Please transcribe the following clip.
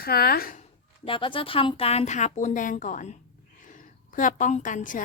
คะ เดี๋ยวก็จะทำการทาปูนแดงก่อน เพื่อป้องกันเชื้อ